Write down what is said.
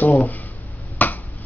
Off.